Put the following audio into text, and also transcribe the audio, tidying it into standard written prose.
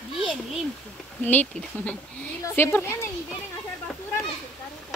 Bien limpio. Nítido. Y los que vienen y vienen a hacer basura, les encargo.